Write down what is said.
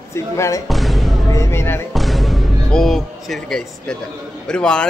സിഗ്മയാണ്, മെയിനാണ്. ഓ ശരി ഗൈസ്, ടാറ്റ. ഒരു വാഴ.